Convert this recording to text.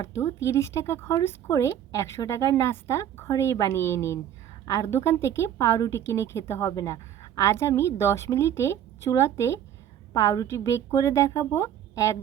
তো 30 টাকা খরচ করে 100 টাকার নাস্তা ঘরেই বানিয়ে নিন, আর দোকান থেকে পাউরুটি কিনে খেতে হবে না। আজ আমি 10 মিনিটে চুলাতে পাউরুটি বেক করে দেখাবো।